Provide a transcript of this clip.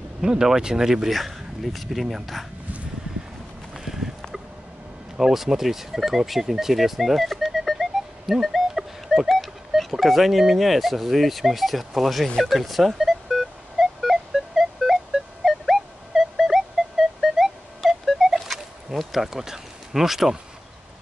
Ну, давайте на ребре для эксперимента. А вот смотрите, как вообще интересно, да? Ну, показания меняются в зависимости от положения кольца. Вот так вот. Ну что,